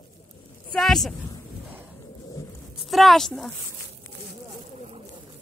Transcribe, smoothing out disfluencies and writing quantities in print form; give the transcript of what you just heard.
Саша! Страшно!